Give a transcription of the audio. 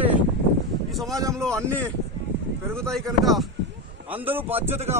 ఈ సమాజంలో అన్ని పెరుగుతాయి కనుక అందరూ బాధ్యతగా.